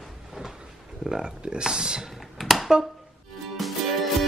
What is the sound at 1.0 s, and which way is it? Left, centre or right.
Speech, centre.